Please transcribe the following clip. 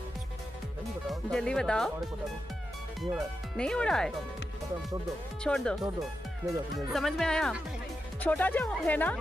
जल्दी बताओ। और एक बता दो। नहीं हो रहा है। नहीं हो रहा है। खत्म, छोड़ दो। छोड़ दो। छोड़ दो, ले जाओ, ले जाओ। समझ में आया? छोटा जो है ना।